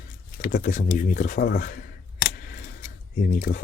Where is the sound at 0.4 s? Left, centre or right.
Left.